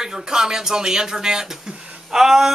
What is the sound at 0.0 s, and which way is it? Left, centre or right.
Speech, centre.